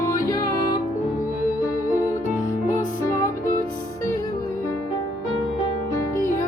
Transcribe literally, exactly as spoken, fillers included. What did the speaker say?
Моя путь, ослабнуть сили, і я.